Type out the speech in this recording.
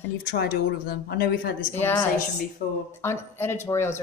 And you've tried all of them. I know we've had this conversation before. On editorials.